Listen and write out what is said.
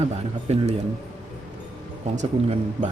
5 บาทนะครับ เป็นเหรียญ ของสกุลเงินบาท